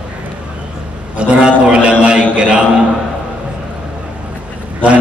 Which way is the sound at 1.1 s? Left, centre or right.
Right.